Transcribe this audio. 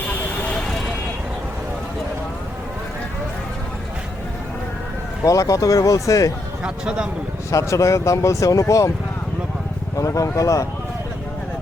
কলা কত করে বলছে? 700 দাম বলে। 700 টাকার দাম বলছে। অনুপম, অনুপম কলা।